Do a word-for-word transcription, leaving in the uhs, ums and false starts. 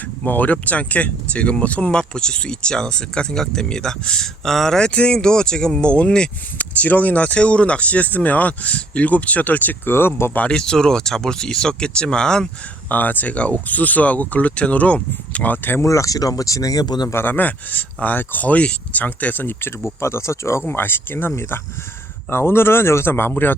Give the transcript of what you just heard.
뭐 어렵지 않게 지금 뭐 손맛 보실 수 있지 않았을까 생각됩니다. 아, 라이트닝도 지금 뭐 only 지렁이나 새우로 낚시했으면 일곱 치 여덟 치급 뭐 마리수로 잡을 수 있었겠지만, 아, 제가 옥수수하고 글루텐으로 어, 대물 낚시로 한번 진행해 보는 바람에 아, 거의 장대에선 입질을 못 받아서 조금 아쉽긴 합니다. 아, 오늘은 여기서 마무리하도록.